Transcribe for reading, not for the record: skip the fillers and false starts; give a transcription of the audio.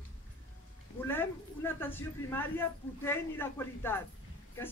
Volem una atenció primària potent i de qualitat, que